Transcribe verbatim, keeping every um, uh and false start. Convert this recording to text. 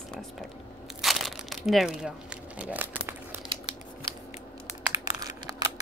Last pack. There we go. I got it.